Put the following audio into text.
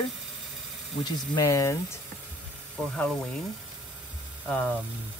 Which is meant for Halloween.